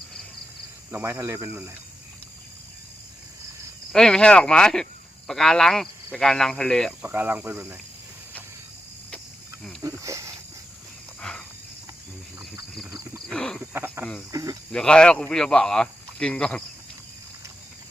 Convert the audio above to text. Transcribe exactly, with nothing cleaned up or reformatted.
ดอกไม้ทะเลเป็นแบบไหน เอ้ยไม่ใช่ดอกไม้ปะการังปะการังทะเลอะ ปะการังเป็นแบบไหน อืมเดี๋ยวค่อยให้คุณพี่จะบอกเหรอกินก่อน